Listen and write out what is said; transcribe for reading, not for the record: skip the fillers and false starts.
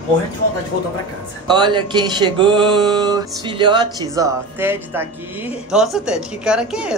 Morrendo de vontade de voltar pra casa. Olha quem chegou! Os filhotes, ó. Ted tá aqui. Nossa, Ted, que cara que é